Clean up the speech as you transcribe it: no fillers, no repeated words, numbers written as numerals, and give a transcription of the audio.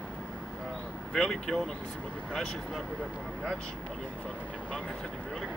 Velik je ono, mislim, odbojkaši izgleda kao da je ponavljač, ali on fakat je pametan i velik.